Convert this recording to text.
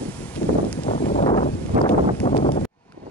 (no speech)